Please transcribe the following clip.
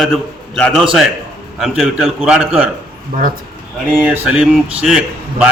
जाधव साहेब, आमचे विठ्ठल कुराडकर भारत आणि सलीम शेख.